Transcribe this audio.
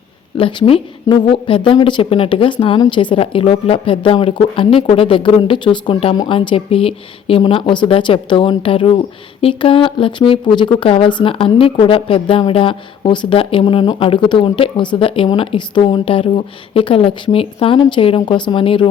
లక్ష్మి, నువ్వు పెద్దావిడ చెప్పినట్టుగా స్నానం చేసిరా, ఈ లోపల పెద్దావిడకు అన్నీ కూడా దగ్గరుండి చూసుకుంటాము అని చెప్పి యమున వసుధ చెప్తూ ఉంటారు. ఇక లక్ష్మి పూజకు కావాల్సిన అన్నీ కూడా పెద్దావిడ వసుధ యమునను అడుగుతూ ఉంటే వసుధ యమున ఇస్తూ ఉంటారు. ఇక లక్ష్మి స్నానం చేయడం కోసమని.